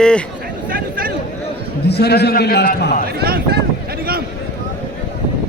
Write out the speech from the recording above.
দিশারি সঙ্গে লাস্ট।